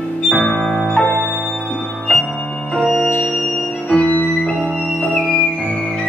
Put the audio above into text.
(no speech)